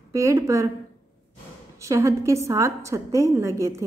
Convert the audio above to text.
पेड़ पर शहद के 7 छत्ते लगे थे।